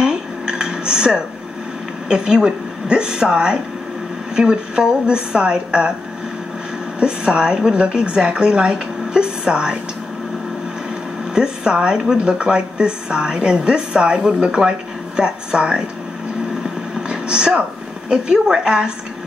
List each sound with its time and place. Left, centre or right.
0.0 s dishes: centre
2.0 s a woman's voice: right
7.0 s a woman's voice: right
11.3 s a woman's voice: centre
17.1 s a sound: centre
18.1 s a woman's voice: centre